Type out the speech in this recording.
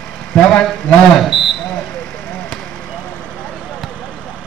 7-11.